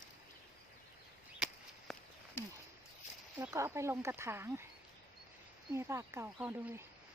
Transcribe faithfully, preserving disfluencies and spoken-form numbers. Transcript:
นี่ แล้วก็เอาไปลงกระถาง นี่รากเก่าเขาดู